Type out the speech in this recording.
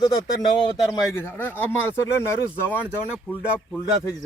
તો અત્યારે નવા અવતારમાં આવી ગયું છે અને આ મારશો એટલે નરું જવાન જવાન ફૂલડા ફૂલડા થઈ જશે.